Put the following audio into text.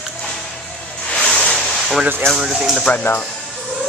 And we're just eating the bread now.